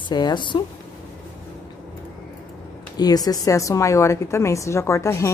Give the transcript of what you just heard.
Excesso. E esse excesso maior aqui também, você já corta